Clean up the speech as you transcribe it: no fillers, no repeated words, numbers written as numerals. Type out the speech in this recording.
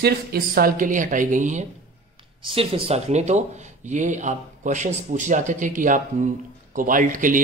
सिर्फ इस साल के लिए हटाई गई हैं, सिर्फ इस साल के लिए। तो ये आप क्वेश्चंस पूछे जाते थे कि आप कोबाल्ट के लिए।